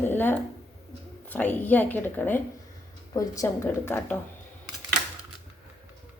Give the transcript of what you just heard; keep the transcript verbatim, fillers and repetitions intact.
നല്ല ഫ്രൈ ആക്കി എടുക്കണേ, പൊരിച്ച് നമുക്ക് എടുക്കാം കേട്ടോ.